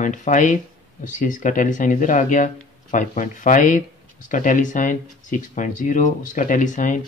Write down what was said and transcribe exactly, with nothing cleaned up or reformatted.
Five, उससे इसका tally sign इधर आ गया, five point five उसका tally sign, six point zero उसका टैली साइन।